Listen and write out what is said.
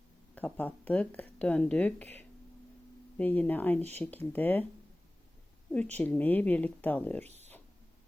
Kapattık, döndük ve yine aynı şekilde 3 ilmeği birlikte alıyoruz.